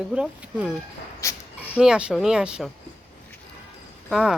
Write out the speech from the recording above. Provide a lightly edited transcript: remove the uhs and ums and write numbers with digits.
ঘুরো। নিয়ে আসো, নিয়ে আসো।